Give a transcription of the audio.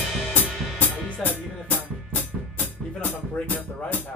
I use that even if I'm breaking up the ride pattern.